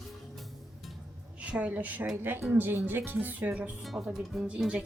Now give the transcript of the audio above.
Şöyle şöyle ince ince kesiyoruz. Olabildiğince ince.